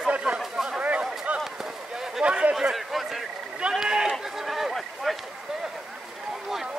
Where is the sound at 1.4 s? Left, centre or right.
Centre.